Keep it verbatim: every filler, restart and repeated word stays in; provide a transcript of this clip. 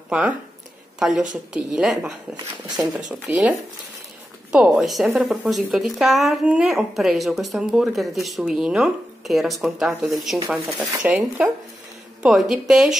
Qua, taglio sottile, ma è sempre sottile. Poi, sempre a proposito di carne, ho preso questo hamburger di suino che era scontato del cinquanta per cento. Poi di pesce.